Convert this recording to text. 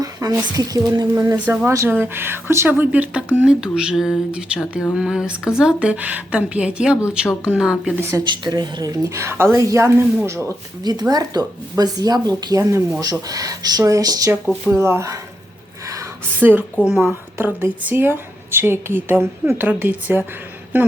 А наскільки вони в мене заважили. Хоча вибір так не дуже, дівчата, я вам маю сказати. Там 5 яблучок на 54 гривні. Але я не можу, от відверто, без яблук я не можу. Що я ще купила? Сир кома традиція, чи який там, ну, традиція. Ну,